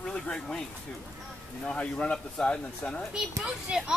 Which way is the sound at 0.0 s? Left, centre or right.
Centre.